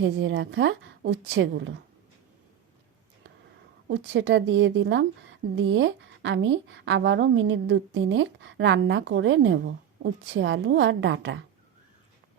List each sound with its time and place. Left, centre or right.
0.0 s a woman's voice: right
3.8 s a woman's voice: right